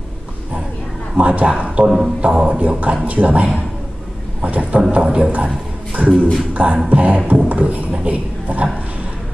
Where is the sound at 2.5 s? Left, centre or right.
Right.